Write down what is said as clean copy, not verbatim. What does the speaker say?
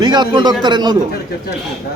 ಬೀಗ ಹಾಕೊಂಡು ಹೋಗ್ತಾರೆ ಅನ್ನೋದು.